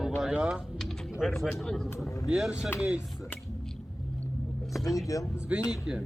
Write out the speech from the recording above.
Uwaga. Pierwsze miejsce. Z wynikiem. Z wynikiem.